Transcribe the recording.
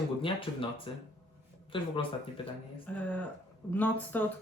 Ciągu dnia czy w nocy? To już w ogóle ostatnie pytanie jest. Noc to od